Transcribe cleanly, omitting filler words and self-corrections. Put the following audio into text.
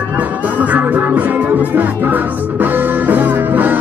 Vamos aí, vamos aí, vamos, tracas. Tracas.